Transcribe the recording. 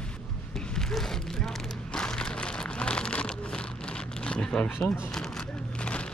25 cents.